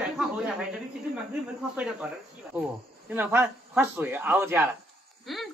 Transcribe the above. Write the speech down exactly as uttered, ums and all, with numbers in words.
看好食歹，你你嘛你免看细只大只死啦。哦，你若看看水熬食啦。嗯。